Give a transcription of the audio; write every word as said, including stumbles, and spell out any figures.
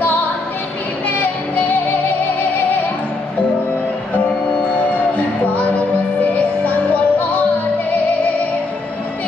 En mi mente. Y para no hacer tanto alarde.